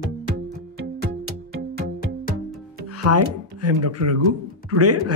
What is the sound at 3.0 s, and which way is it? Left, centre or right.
Speech, right.